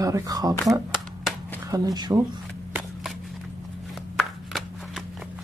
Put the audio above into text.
خاطئ، خلينا نشوف.